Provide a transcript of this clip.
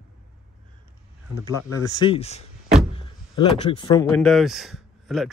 And the black leather seats, electric front windows, electric.